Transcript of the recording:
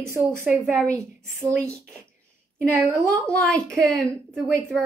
It's also very sleek. You know, a lot like the wig that I